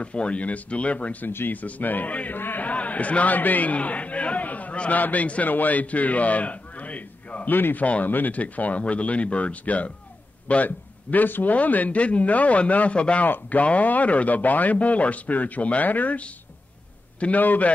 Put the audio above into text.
For you, and it's deliverance in Jesus' name. It's not being sent away to Looney Farm, Lunatic Farm, where the loony birds go. But this woman didn't know enough about God or the Bible or spiritual matters to know that.